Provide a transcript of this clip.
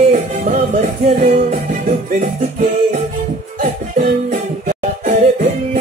మా మధ్యలో నువ్వెందుకే అడ్డంగా అరే.